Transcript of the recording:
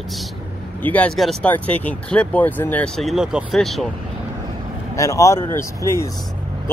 You guys got to start taking clipboards in there so you look official. And auditors, please.